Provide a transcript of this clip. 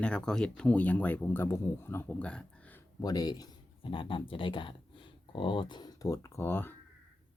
นะครับ เขาเฮ็ดฮูหยังไว้ผมก็บ่ฮู้เนาะ ผมก็บ่ได้ขนาดนั้น จะได้ก็ขอโทษขอ